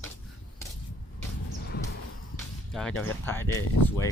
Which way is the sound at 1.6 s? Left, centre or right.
Left.